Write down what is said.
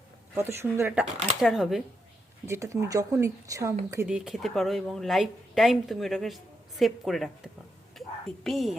কত সুন্দর একটা আচার হবে, যেটা তুমি যখন ইচ্ছা মুখে দিয়ে খেতে পারো এবং লাইফ টাইম তুমি ওটাকে সেভ করে রাখতে পারো। দেখবে।